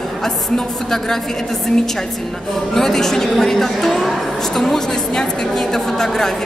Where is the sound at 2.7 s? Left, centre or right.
Centre.